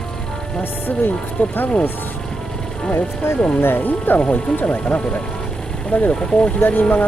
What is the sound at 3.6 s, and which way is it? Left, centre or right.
Speech, left.